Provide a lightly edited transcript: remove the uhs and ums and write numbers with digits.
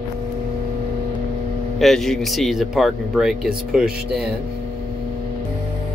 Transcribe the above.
As you can see, the parking brake is pushed in.